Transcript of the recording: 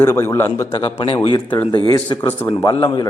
கிருபை உள்ள அன்பு தகப்பனே, உயிர்த்தெழுந்த இயேசு கிறிஸ்துவின் வல்லமையுள்ள.